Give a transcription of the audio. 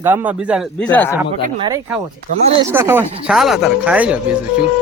ગામમાં બીજા બીજા છે મકાન. મારે ખાવો છે. તમારે હિંચકા ખાવા? ચાલો તારે ખાઈ લો, બીજું શું.